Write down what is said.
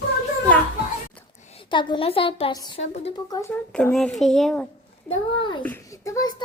На. Так, вона зараз перша буде показувати. Ти не офігела? Давай, давай.